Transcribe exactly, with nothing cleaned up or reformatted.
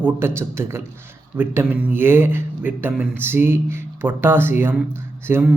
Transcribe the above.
ஊட்டச்சத்துக்கள் vitamin A, vitamin C, potassium, sem.